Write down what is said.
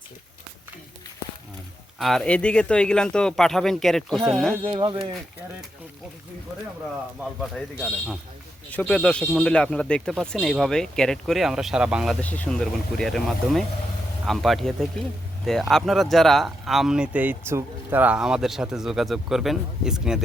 আর এদিকে তো এগুলান তো পাঠাবেন ক্যারেট করছেন না? হ্যাঁ, যেভাবে ক্যারেট প্রসেসিং করে আমরা মাল পাঠাই, এদিকে আনেন। হ্যাঁ। সুপ্রিয় দর্শক মণ্ডলী, আপনারা দেখতে পাচ্ছেন এইভাবে ক্যারেট করে আমরা সারা বাংলাদেশে সুন্দরবন কুরিয়ারের মাধ্যমে আম পাঠিয়ে থাকি। তো আপনারা যারা আম নিতে ইচ্ছুক তারা আমাদের সাথে যোগাযোগ করবেন স্ক্রিনে।